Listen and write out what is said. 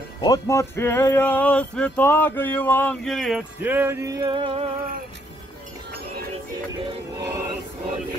От Матфея Святаго Евангелия чтение.